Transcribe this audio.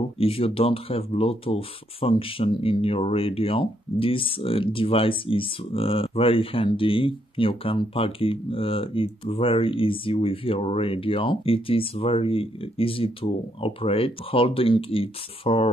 If you don't have Bluetooth function in your radio, this device is very handy. You can pack it very easy with your radio. It is very easy to operate. Holding it for